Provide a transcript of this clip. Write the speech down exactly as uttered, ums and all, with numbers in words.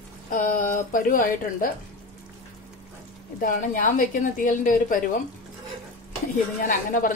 പരുവായിട്ടുണ്ട്. ഇതാണ് ഞാൻ വെക്കുന്ന തീയലിന്റെ ഒരു പരുവം. ഇത് ഞാൻ അങ്ങനെ പറഞ്ഞ.